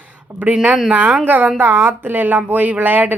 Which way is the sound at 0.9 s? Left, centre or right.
Right.